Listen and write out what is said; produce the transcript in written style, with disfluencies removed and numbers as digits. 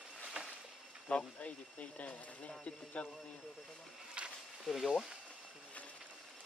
វាមិនអីទីភ្នែកតែនេះចិត្តទៅចឹងគ្នា គឺមកយក។